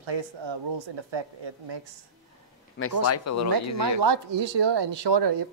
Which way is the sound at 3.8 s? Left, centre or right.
Right.